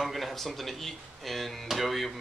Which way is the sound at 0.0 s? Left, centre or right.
Centre.